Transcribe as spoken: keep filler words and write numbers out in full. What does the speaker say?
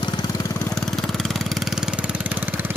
(no speech)